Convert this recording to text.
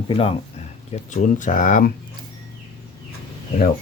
พี่น้อง 703 แล้ว